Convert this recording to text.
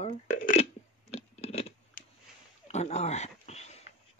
1 hour.